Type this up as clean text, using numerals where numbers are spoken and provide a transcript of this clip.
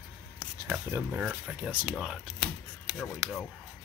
Tap it in there. I guess not. There we go.